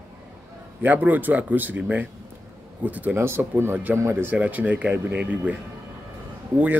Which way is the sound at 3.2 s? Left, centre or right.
Right.